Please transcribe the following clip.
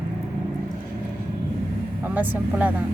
ரொம்ப சிம்பிளாக தான்.